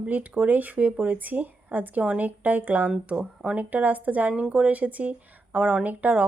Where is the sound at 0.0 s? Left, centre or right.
Right.